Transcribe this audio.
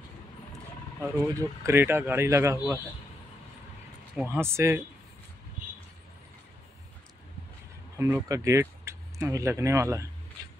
और वो जो क्रेटा गाड़ी लगा हुआ है वहाँ से हम लोग का गेट अभी लगने वाला है।